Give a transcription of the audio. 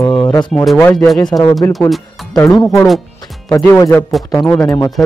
رسم او رواج دی هغې سره به بالکل تړون خوړو. په دې وجه پښتنو د نعمت.